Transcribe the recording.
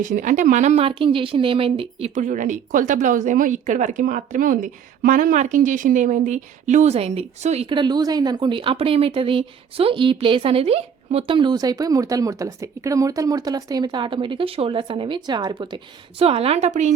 అంటే మనం మార్కింగ్ చేసింది ఏమైంది, ఇప్పుడు చూడండి కొలత బ్లౌజ్ ఏమో ఇక్కడ వరకు మాత్రమే ఉంది, మనం మార్కింగ్ చేసింది ఏమైంది, లూజ్ అయింది. సో ఇక్కడ లూజ్ అయింది అనుకోండి, అప్పుడు ఏమవుతుంది, సో ఈ ప్లేస్ అనేది మొత్తం లూజ్ అయిపోయి ముడతలు ముడతలు వస్తాయి. ఇక్కడ ముడతలు ముడతలు వస్తే ఏమైతే ఆటోమేటిక్గా షోల్డర్స్ అనేవి జారిపోతాయి. సో అలాంటప్పుడు ఏం